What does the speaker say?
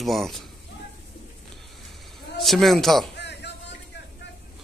Manat. Simental.